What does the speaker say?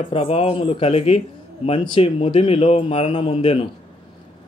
ప్రభావములు కలిగి మంచి ముదిమిలో మరణముందెను.